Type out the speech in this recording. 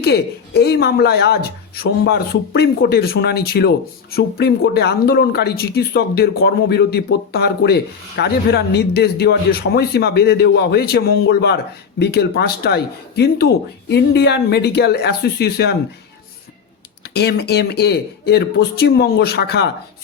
এই মামলায় আজ সোমবার সুপ্রিম কোর্টের শুনানি ছিল। সুপ্রিম কোর্টে আন্দোলনকারী চিকিৎসকদের কর্মবিরতি প্রত্যাহার করে কাজে ফেরার নির্দেশ দেওয়ার যে সময়সীমা বেঁধে দেওয়া হয়েছে মঙ্গলবার বিকেল 5টায়, কিন্তু Indian medical association MMA এর পশ্চিমবঙ্গ শাখা।